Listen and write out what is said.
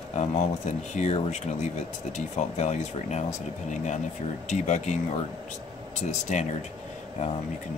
All within here, we're just going to leave it to the default values right now. So depending on if you're debugging or to the standard, you can